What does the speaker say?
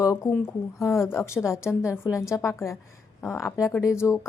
कुंकू, हळद, अक्षदा, चंदन, फुलांच्या पाकळ्या, आपल्याकडे जो.